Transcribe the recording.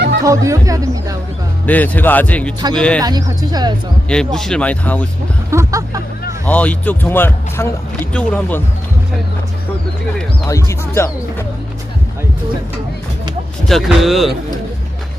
더 노력해야 됩니다, 우리가. 네, 제가 아직 유튜브에 자격을 많이 갖추셔야죠. 예, 무시를 많이 당하고 있습니다. 아, 이쪽 정말 이쪽으로 한번. 아, 이게 진짜 그.